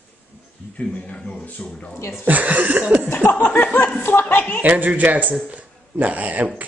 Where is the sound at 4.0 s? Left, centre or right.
Left.